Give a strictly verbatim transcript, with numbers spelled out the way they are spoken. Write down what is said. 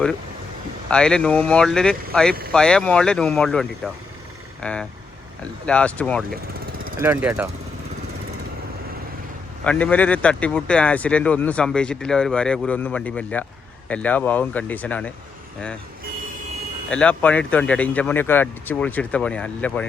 ഒരു അതിൽ ന്യൂ മോഡലിൽ, അതിൽ പഴയ model new model വണ്ടി കേട്ടോ. ലാസ്റ്റ് മോഡൽ നല്ല വണ്ടി കേട്ടോ. വണ്ടിമേലൊരു തട്ടിമുട്ട് ആക്സിഡൻറ്റ് ഒന്നും സംഭവിച്ചിട്ടില്ല. ഒരു വരേ കുരു ഒന്നും വണ്ടിമേലില്ല. എല്ലാ ഭാഗവും കണ്ടീഷനാണ്. എല്ലാ പണിയെടുത്ത വണ്ടിയാണ്. ഇഞ്ചൻ പണിയൊക്കെ അടിച്ച് പൊളിച്ചെടുത്ത പണിയാണ്. നല്ല പണി.